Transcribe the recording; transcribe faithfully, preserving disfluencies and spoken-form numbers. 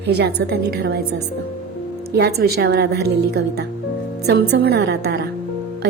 हे ज्याचं त्यांनी ठरवायचं असतं. याच विषयावर आधारलेली कविता चमचमणारा तारा.